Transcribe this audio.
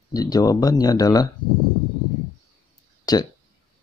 Jawabannya adalah C.